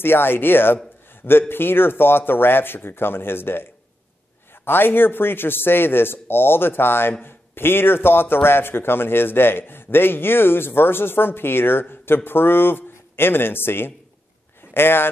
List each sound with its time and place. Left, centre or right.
0.0 s speech: left
4.6 s speech: left